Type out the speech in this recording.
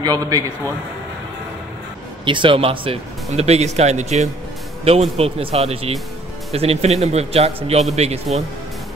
You're the biggest one. You're so massive. I'm the biggest guy in the gym. No one's bulking as hard as you. There's an infinite number of Jacks and you're the biggest one.